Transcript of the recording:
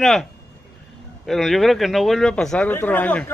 Pero yo creo que no vuelve a pasar otro año.